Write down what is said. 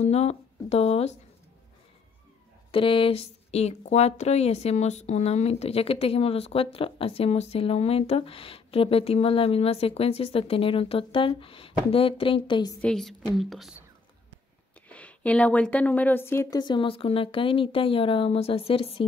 1, 2, 3 y 4 y hacemos un aumento. Ya que tejemos los 4, hacemos el aumento. Repetimos la misma secuencia hasta tener un total de 36 puntos. En la vuelta número 7 hacemos con una cadenita y ahora vamos a hacer